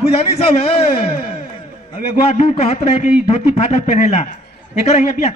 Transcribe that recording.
बुझानी सब है। अब एगो आदमी कहत रहे कि ई धोती फाटल पहनेला, एकर हियां बियाह।